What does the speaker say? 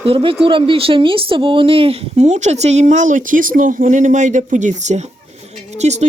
Зроби курам більше місця, бо вони мучаться, їм мало, тісно, вони не мають де подітися. В тісно.